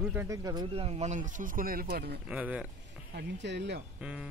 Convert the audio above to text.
Route అంటే ఇంకా route మనం చూసుకుని వెళ్ళిపోవడమే. అదే అటు నుంచి వెళ్ళాం.